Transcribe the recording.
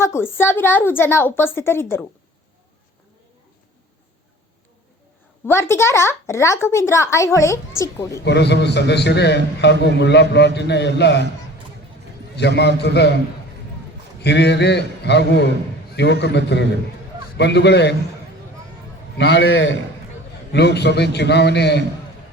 ಹಾಗೂ ಸಾವಿರಾರು ಜನ ಉಪಸ್ಥಿತರಿದ್ದರು. ವರದಿಗಾರ ರಾಘವೇಂದ್ರ ಐಹೊಳೆ, ಚಿಕ್ಕೋಡಿ. ಪುರಸಭೆ ಸದಸ್ಯರೇ ಹಾಗೂ ಮುಲ್ಲಾ ಪ್ಲಾಟಿನ ಎಲ್ಲ ಜಮಾತದ ಹಿರಿಯರೇ ಹಾಗೂ ಯುವಕ ಮಿತ್ರರೇ, ಬಂಧುಗಳೇ, ನಾಳೆ ಲೋಕಸಭೆ ಚುನಾವಣೆ.